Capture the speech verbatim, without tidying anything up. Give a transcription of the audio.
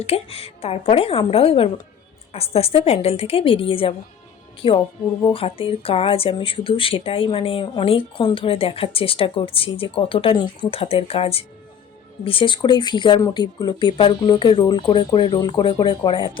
তারপরে আমরাও এবার আস্তে আস্তে প্যান্ডেল থেকে বেরিয়ে যাব। কি অপূর্ব হাতের কাজ, আমি শুধু সেটাই মানে অনেকক্ষণ ধরে দেখার চেষ্টা করছি যে কতটা নিখুঁত হাতের কাজ। বিশেষ করে এই ফিগার মোটিভগুলো, পেপারগুলোকে রোল করে করে রোল করে করে করা এত।